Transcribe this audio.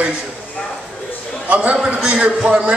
I'm happy to be here primarily.